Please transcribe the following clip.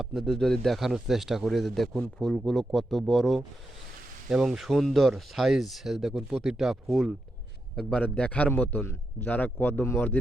আপনাদের যদি দেখানোর চেষ্টা করি, যে দেখুন ফুলগুলো কত বড় এবং সুন্দর সাইজ। দেখুন প্রতিটা ফুল একবারে দেখার মতন। যারা কদম।